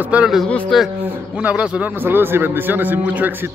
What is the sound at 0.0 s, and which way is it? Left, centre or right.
Speech, centre.